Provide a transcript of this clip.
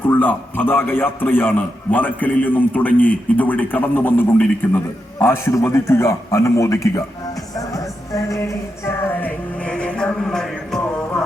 ഉള്ള പതാക യാത്രയാണ് വരക്കലിൽ നിന്നും തുടങ്ങി ഇതുവഴി കടന്നു വന്നുകൊണ്ടിരിക്കുന്നത്. ആശീർവദിക്കുക, അനുമോദിക്കുക. സമസ്ത വിളിച്ചാലെങ്ങനെ നമ്മൾ പോവാ?